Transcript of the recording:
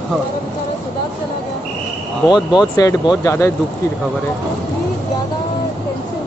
बेचारा सिद्धार्थ चला गया। बहुत बहुत सैड, बहुत ज़्यादा दुख की खबर है। प्लीज ज़्यादा टेंशन।